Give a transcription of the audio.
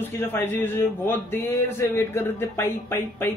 उसकी जो 5G बहुत देर से वेट कर रहे थे, पाई पाई पाई।